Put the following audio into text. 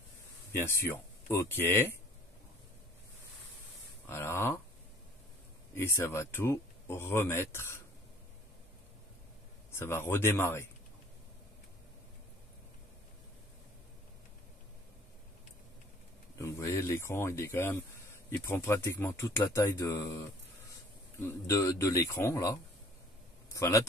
Bien sûr, OK. Voilà. Et ça va tout remettre. Ça va redémarrer. Donc vous voyez, l'écran, il est quand même, il prend pratiquement toute la taille de l'écran là. Enfin, la